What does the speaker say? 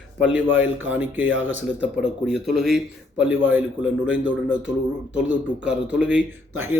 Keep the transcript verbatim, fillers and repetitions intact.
பள்ளிவாயில் காணிக்கையாக செலுத்தப்படக்கூடிய தொழுகை, பள்ளிவாயிலுக்குள்ளே நுழைந்தவுடனே தொழு தொழுதுட்டு உட்கார்ற தொழுகை, தஹிய.